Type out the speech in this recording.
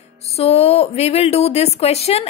So we will do this question.